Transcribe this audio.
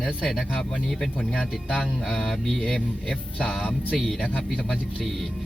เสร็จนะครับ วันนี้เป็นผลงานติดตั้งBM F34 นะครับ ปี 2014